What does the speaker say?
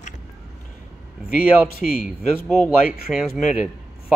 VLT, visible light transmitted,